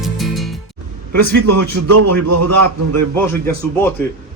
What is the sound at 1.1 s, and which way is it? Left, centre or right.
A man's voice, right.